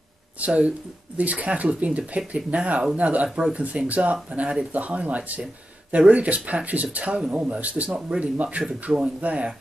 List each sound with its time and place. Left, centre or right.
0.5 s speech: right